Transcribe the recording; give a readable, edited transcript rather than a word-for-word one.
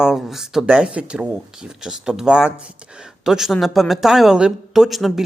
110 років чи 120. Точно не пам'ятаю, але точно більше.